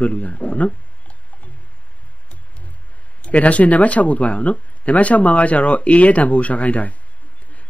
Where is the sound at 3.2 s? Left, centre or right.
Left.